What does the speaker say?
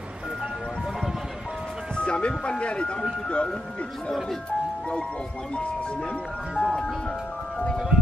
Si zame mo pa'nn gagn letan, mo pou dir ou, ou gete, dan ou pran.